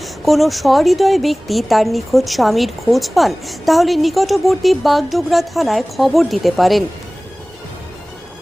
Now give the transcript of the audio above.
কোনো সহৃদয় ব্যক্তি তার নিখোঁজ স্বামীর খোঁজ পান, তাহলে নিকটবর্তী বাগডোগরা থানায় খবর দিতে পারেন।